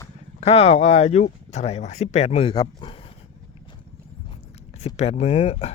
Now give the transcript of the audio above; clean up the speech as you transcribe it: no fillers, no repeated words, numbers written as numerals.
ข้าวอายุเท่าไหร่วะ18 มือครับ 18 มื้อ